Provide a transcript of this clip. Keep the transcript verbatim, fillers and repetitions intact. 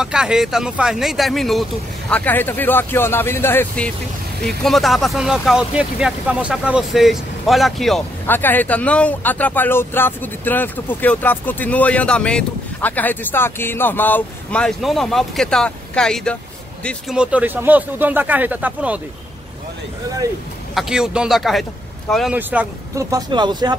Carreta, não faz nem dez minutos, a carreta virou aqui, ó, na Avenida Recife. E como eu tava passando no local, eu tinha que vir aqui pra mostrar pra vocês. Olha aqui, ó, a carreta não atrapalhou o tráfego de trânsito, porque o tráfego continua em andamento. A carreta está aqui, normal, mas não normal porque tá caída. Diz que o motorista... Moço, o dono da carreta tá por onde? Olha aí. Aqui o dono da carreta tá olhando o estrago. Tudo posso filmar você, rapaz?